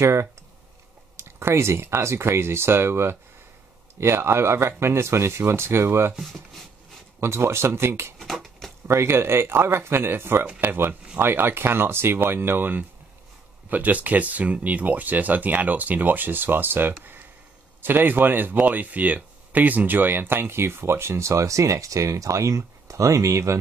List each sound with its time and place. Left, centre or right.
0.0 s speech: right
1.1 s a sound: right
2.0 s speech: right
7.2 s speech: right
8.2 s a sound: centre
8.8 s speech: right